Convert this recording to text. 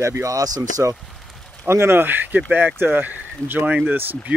That'd be awesome. So I'm gonna get back to enjoying this beautiful.